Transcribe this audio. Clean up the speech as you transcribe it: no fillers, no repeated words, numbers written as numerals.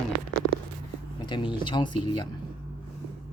เนี่ย มันจะมีช่องสี่เหลี่ยม